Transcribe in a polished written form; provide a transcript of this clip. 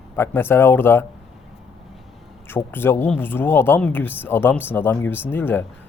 Bak mesela orada çok güzel. Oğlum buz ruhu adam gibisin, adamsın, adam gibisin değil de.